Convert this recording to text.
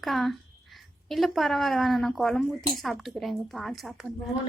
அக்கா இல்லை பரவாயில்ல, வேணாம், நான் குழம்பு ஊற்றி சாப்பிட்டுக்கிறேன். எங்கள் பால் சாப்பாடு வேணாம்.